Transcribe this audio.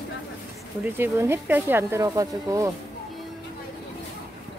우리 집은 햇볕이 안 들어가지고.